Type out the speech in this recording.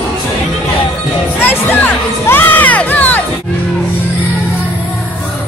Hey, stop! Hey!